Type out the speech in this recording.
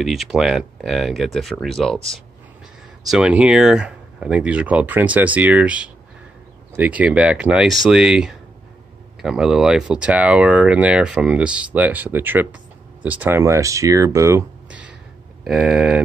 Each plant and get different results. So in here, I think these are called princess ears. They came back nicely. Got my little Eiffel Tower in there from the trip this time last year, boo. And